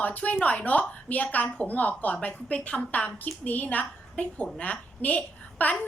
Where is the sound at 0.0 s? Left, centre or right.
Left.